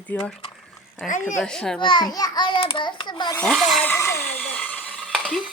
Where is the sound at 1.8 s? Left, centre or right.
Left.